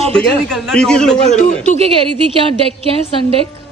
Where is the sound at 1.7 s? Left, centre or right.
Right.